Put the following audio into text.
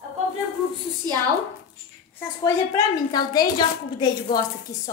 Eu comprei um clube social. Essas coisas é pra mim, tá? O Deide, ó, o Deide gosta aqui só.